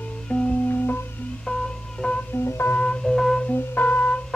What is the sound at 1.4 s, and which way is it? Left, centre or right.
Music, centre.